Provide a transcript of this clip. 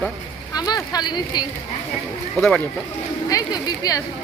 আমার শালিনী সিং। কোথায় বাড়ি আপনার? এই তো বিপিএস।